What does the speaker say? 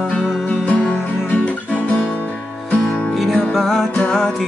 Binabata.